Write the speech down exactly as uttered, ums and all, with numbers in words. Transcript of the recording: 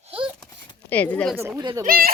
এই যে যাবো। উড়ে দেবো।